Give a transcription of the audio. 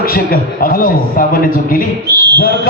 Hello. सामान्य चूक केली. जर का.